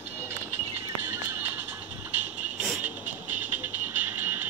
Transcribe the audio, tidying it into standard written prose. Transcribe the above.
(no speech)